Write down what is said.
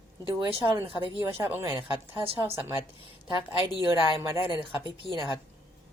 ดูให้ชอบเลยนะครับพี่ๆว่าชอบองค์ไหนนะครับ ถ้าชอบสามารถทัก ID ไลน์มาได้เลยนะครับพี่ๆนะครับ